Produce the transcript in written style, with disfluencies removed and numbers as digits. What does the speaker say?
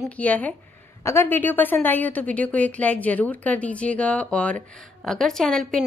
किया है। अगर वीडियो पसंद आई हो तो वीडियो को एक लाइक ज़रूर कर दीजिएगा और अगर चैनल पे।